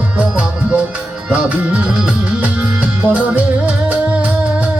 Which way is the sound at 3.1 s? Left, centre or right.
Centre.